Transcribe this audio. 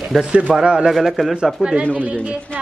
10 से 12 अलग अलग कलर्स आपको देखने को मिल जाएंगे। इसमें।